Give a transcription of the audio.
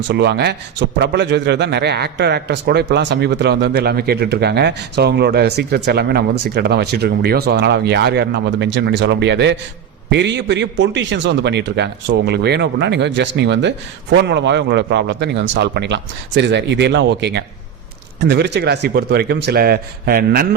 சொல்லுவாங்க. ஸோ பிரபல ஜோதிடர் தான். நிறைய ஆக்டர் ஆக்ட்ரஸ் கூட இப்போலாம் சமீபத்தில் வந்து வந்து எல்லாமே கேட்டுட்டு இருக்காங்க. ஸோ அவங்களோட சீக்ரெட்ஸ் எல்லாமே நம்ம வந்து சீக்ரெட்டாக தான் வச்சுட்டு இருக்க முடியும். ஸோ அதனால் அவங்க யார் யாருன்னு நம்ம வந்து மென்ஷன் பண்ணி சொல்ல முடியாது. பெரிய பெரிய பொலிட்டிஷியன்ஸும் வந்து பண்ணிட்டு இருக்காங்க. ஸோ உங்களுக்கு வேணும் அப்படின்னா நீங்கள் ஜஸ்ட் நீங்கள் வந்து ஃபோன் மூலமாகவே உங்களோட ப்ராப்ளத்தை நீங்கள் வந்து சால்வ் பண்ணிக்கலாம். சரி சார், இதெல்லாம் ஓகேங்க. இந்த விருச்சிக ராசி பொறுத்த வரைக்கும் சில நன்மை.